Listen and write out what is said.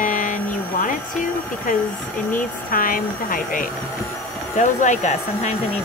You want it to because it needs time to hydrate. Dough's like us, sometimes it needs